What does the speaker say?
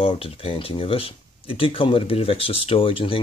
Forward to the painting of it. It did come with a bit of extra stowage and things.